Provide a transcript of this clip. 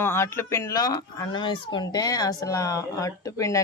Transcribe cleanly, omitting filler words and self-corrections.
అట్ల పిండిలో అన్నం వేసుకుంటే అసలు అట్టు పిండి.